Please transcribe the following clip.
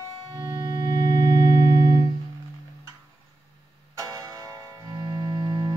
(no speech)